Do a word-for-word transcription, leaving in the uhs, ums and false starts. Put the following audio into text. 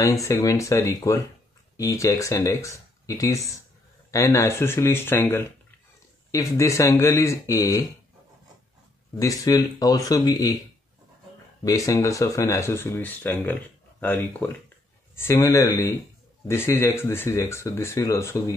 Line segments are equal, each x and x. It is an isosceles triangle. If this angle is A, this will also be A. Base angles of an isosceles triangle are equal. Similarly, this is x, this is x, so this will also be.